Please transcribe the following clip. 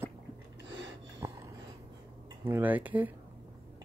You like it?